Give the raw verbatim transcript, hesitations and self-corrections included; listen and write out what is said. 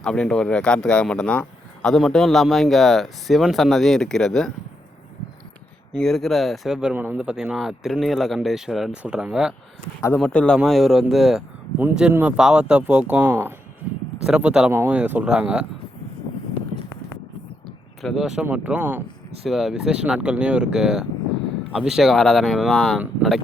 அப்படின்ற ஒரு காரணத்துக்காக மட்டும்தான். அது மட்டும் இல்லாமல் இங்கே சிவன் சன்னதியும் இருக்கிறது. இங்கே இருக்கிற சிவபெருமான் வந்து பார்த்திங்கன்னா திருநீலகண்டேஸ்வரர்னு சொல்கிறாங்க. அது மட்டும் இல்லாமல் இவர் வந்து முன்ஜென்ம பாவத்தை போக்கும் சிறப்பு தலமாகவும் இதை சொல்கிறாங்க. பிரதோஷம் மற்றும் சில விசேஷ நாட்கள்லேயும் இவருக்கு அபிஷேக ஆராதனைகள்லாம் நடக்.